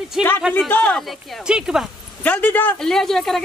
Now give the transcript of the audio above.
काट ली तो। ठीक बा। जल्दी जा। ले जो एकरा।